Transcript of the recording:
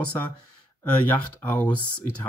Rossa Yacht aus Italien.